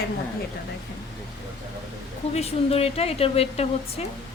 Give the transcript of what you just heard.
এর মধ্যে এটা দেখেন, খুবই সুন্দর এটা। এটার ওয়েটটা হচ্ছে?